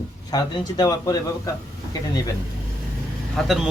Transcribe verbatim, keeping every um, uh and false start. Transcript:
সাড়ে তিন ইঞ্চি দেওয়ার পর এভাবে কেটে নেবেন। হাতের।